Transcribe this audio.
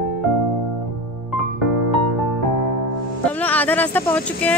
तो हम लोग आधा रास्ता पहुंच चुके हैं।